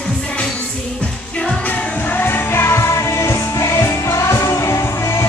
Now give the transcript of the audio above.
And see, you'll never God is faithful.